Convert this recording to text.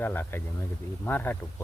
ચાલા ખાઈ જાય. મેં કીધું એ માર હાટું.